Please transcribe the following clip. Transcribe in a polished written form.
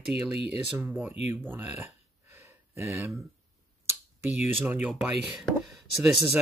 Ideally isn't what you want to be using on your bike. So this is